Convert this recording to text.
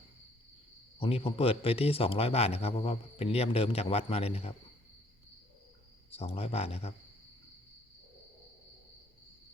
ตรงนี้ผมเปิดไปที่ 200 บาทนะครับ เพราะว่าเป็นเลี่ยมเดิมจากวัดมาเลยนะครับ 200 บาทนะครับ